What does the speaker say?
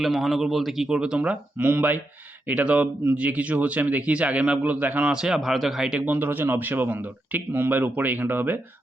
মহানগর বলতে কি করবে তোমরা? মুম্বাই। এটা তো যে কিছু হচ্ছে আমি দেখিয়েছি, আগের ম্যাপগুলো দেখানো আছে। আর ভারতের হাইটেক বন্দর হচ্ছে নবসেবা বন্দর, ঠিক মুম্বাইয়ের উপরে এখানটা হবে।